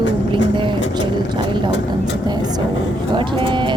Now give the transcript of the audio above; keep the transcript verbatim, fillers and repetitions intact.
Bring the child child out ಅನ್ಸುತ್ತೆ. So shirtless.